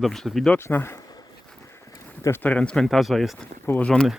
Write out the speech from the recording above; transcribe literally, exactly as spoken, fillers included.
Dobrze widoczna. I też teren cmentarza jest położony.